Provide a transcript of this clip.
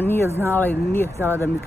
Nije znala ili nije htela da mi